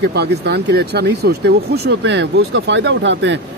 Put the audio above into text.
कि पाकिस्तान के लिए अच्छा नहीं सोचते, वो खुश होते हैं, वो उसका फ़ायदा उठाते हैं।